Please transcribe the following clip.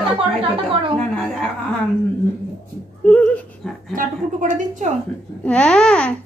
না না, চাটুকুটু করে দিচ্ছ? হ্যাঁ।